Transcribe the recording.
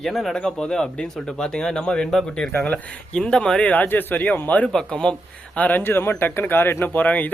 என்ன நடக்க போகுது அப்படின்னு சொல்லிட்டு பார்த்தீங்கன்னா, நம்ம வெண்பா குட்டி இருக்காங்களே, இந்த மாதிரி ராஜேஸ்வரியும் மறுபக்கமும் ரஞ்சிதமும் டக்குன்னு கார் எட்டுன்னு போறாங்க.